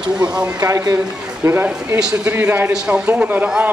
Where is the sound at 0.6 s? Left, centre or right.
Right.